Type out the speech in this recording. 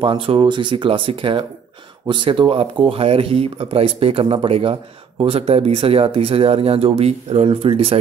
500 CC classic है उससे तो आपको हायर ही प्राइस पे करना पड़ेगा। हो सकता है 20,000, 30,000 या जो भी royal Enfield decide.